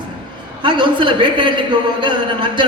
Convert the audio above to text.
ಹಾಗೆ ಒಂದ್ಸಲ ಬೇಟೆಯಾಡ್ಲಿಕ್ಕೆ ಹೋಗುವಾಗ ನನ್ನ ಅಜ್ಜ.